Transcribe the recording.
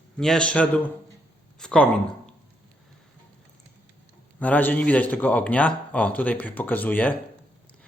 Nie szedł w komin. Na razie nie widać tego ognia. O, tutaj się pokazuje.